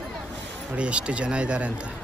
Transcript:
ನೋಡಿ ಎಷ್ಟು ಜನ ಇದ್ದಾರೆ ಅಂತ.